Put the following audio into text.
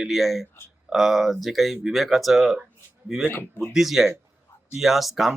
आहे. जे काही विवेक बुद्धी जी आहे ती आज काम.